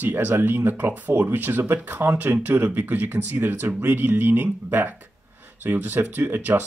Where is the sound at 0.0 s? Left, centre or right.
Right.